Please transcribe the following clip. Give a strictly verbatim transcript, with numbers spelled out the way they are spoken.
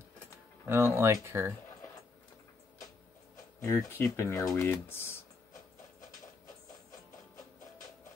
I don't like her. You're keeping your weeds.